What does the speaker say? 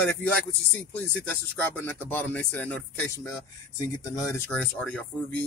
But if you like what you see, please hit that subscribe button at the bottom next to that notification bell so you can get the latest, greatest RDR food reviews.